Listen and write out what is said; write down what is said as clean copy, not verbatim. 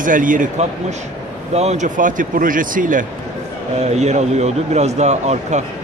Güzel yeri kapmış. Daha önce Fatih projesiyle yer alıyordu. Biraz daha arka.